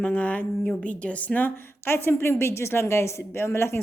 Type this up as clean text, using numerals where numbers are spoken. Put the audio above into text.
Mga new videos, no? Kahit simpleng videos lang, guys, malaking